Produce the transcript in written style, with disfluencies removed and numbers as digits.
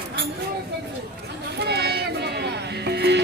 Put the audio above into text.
நாம் இருவரும் சென்று அந்த அம்மனை வணங்க வேண்டும்.